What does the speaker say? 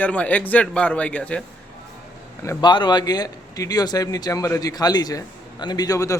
અત્યારમાં એક્ઝેક્ટ 12 વાગ્યા છે અને 12 વાગે ટીડીઓ સાહેબની ચેમ્બર હજી ખાલી છે અને બીજો બધો.